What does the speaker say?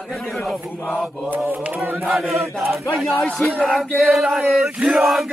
Kanya shilangela.